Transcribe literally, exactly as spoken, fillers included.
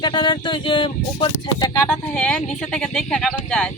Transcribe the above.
কাঁঠালের তো ওই যে উপর সাইডটা কাটা থাকে, নিচে থেকে দেখে কাটা যায়।